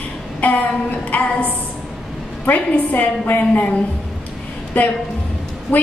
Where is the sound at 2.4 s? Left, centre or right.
Left.